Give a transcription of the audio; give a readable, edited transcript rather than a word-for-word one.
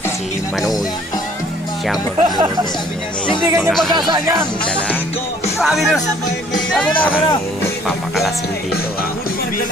Si Manoy. Siya magluluto. So, may Hindi ganyan mga pag-asa niyan. Dala. Sabi na. Ako na, ako na. Parang magpapakalasing dito ah.